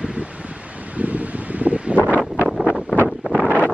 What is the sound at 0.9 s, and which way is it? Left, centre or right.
Wind, right.